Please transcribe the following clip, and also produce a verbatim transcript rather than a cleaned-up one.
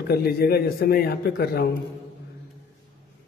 कर लीजिएगा, जैसे मैं यहाँ पे कर रहा हूँ।